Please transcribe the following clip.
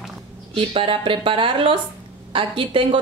Y para prepararlos, aquí tengo